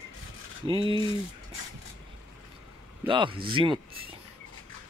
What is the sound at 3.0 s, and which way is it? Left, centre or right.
Speech, centre.